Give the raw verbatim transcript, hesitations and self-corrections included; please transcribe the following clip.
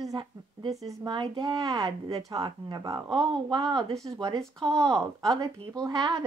This is my dad they're talking about. Oh, wow, this is what it's called. Other people have